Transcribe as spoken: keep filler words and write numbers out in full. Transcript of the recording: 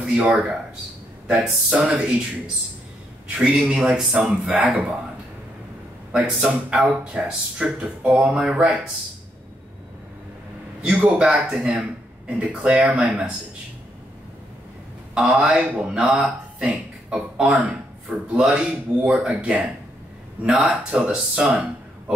The Argives, that son of Atreus, treating me like some vagabond, like some outcast stripped of all my rights. You go back to him and declare my message. I will not think of arming for bloody war again, not till the son